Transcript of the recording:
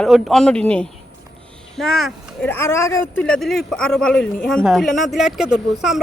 অন্যটি নিয়ে। না, এর আরো আগে তুলে দিলে আরো ভালো হইনি, এখন তুলে না দিলে আটকে ধরবো। চামড়া।